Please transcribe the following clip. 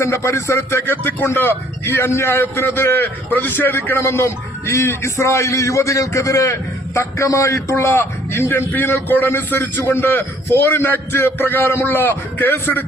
പരിസരത്തേക്ക് എത്തിക്കൊണ്ട് ഈ അന്യായത്തിനെതിരെ പ്രതിഷേധിക്കണമെന്നും ഈ Israeli യുവതികൾക്കെതിരെ തക്കമായിട്ടുള്ള Indian penal code അനുസരിച്ചുകൊണ്ട് ഫോറിൻ ആക്ട് പ്രകാരമുള്ള കേസെടുക്ക.